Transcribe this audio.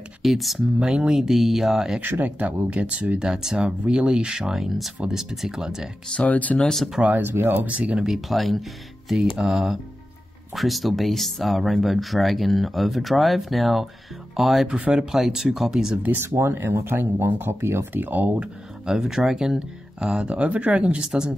It's mainly the extra deck that we'll get to that really shines for this particular deck. So to no surprise, we are obviously going to be playing the Crystal Beast Rainbow Dragon Overdrive. Now, I prefer to play two copies of this one, and we're playing one copy of the old Overdragon. The Overdragon just doesn't